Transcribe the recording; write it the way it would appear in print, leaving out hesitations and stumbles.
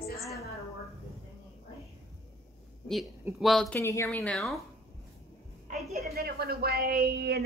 I don't know how to work this thing anyway. Well, can you hear me now? I did, and then it went away, and